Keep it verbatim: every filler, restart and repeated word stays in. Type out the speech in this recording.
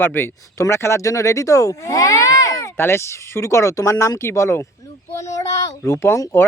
পারবে। তোমরা খেলার জন্য রেডি তো? তাহলে শুরু করো। তোমার নাম কি বলো? রূপন ওরাও। রূপং।